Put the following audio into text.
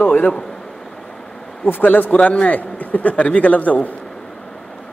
ये देखो, उफ का लफ्ज़ कुरान में है, अरबी का लफ्ज़ है उफ।